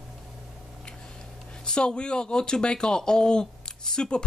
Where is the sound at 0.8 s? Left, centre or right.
Centre.